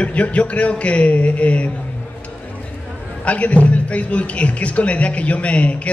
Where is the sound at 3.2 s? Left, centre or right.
Left.